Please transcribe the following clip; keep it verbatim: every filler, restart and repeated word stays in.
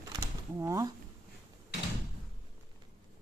О.